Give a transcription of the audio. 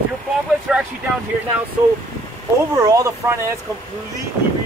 Your fog lights are actually down here now, so overall the front end is completely